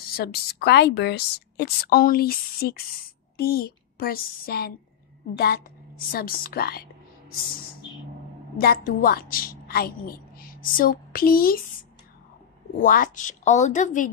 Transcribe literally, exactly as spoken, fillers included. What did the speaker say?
Subscribers, it's only sixty percent that subscribe, that watch, I mean. So please watch all the videos.